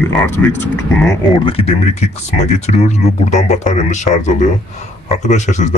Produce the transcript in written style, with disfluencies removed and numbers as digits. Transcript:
Artı ve eksi kutbunu oradaki demir iki kısma getiriyoruz ve buradan bataryamız şarj alıyor. Arkadaşlar, sizden